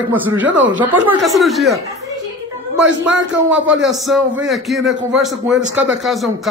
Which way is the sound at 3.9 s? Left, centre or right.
Centre.